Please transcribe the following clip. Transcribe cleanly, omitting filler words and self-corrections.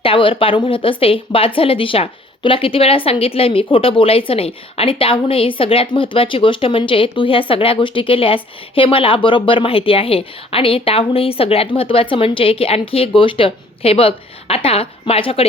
त्यावर पारू म्हणत असते, बाद झालं दिशा, तुला किती वेळा सांगितलंय मी खोटं बोलायचं नाही. आणि त्याहूनही सगळ्यात महत्त्वाची गोष्ट म्हणजे तू ह्या सगळ्या गोष्टी केल्यास हे मला बरोबर माहिती आहे. आणि त्याहूनही सगळ्यात महत्त्वाचं म्हणजे की आणखी एक गोष्ट, हे बघ, आता माझ्याकडे.